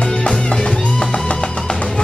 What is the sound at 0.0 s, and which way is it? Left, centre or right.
Music, left.